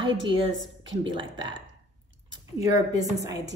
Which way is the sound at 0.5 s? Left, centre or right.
Right.